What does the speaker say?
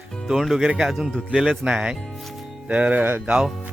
तोंड वगैरे काय अजून धुतलेलंच नाही आहे. तर गाव.